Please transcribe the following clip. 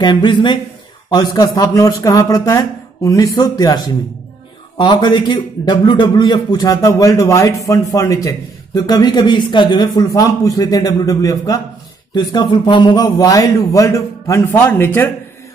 Cambridge में। और इसका स्थापना वर्ष कहाँ पड़ता है? 1983 में। आपका देखिए WWF पूछा था, World Wide Fund for Nature, तो कभी कभी इसका जो है फुल फॉर्म पूछ लेते हैं WWF का, तो इसका फुल फॉर्म होगा Wild World Fund for Nature।